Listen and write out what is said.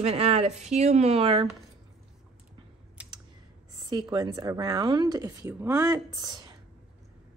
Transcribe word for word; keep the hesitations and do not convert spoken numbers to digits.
Even add a few more sequins around if you want.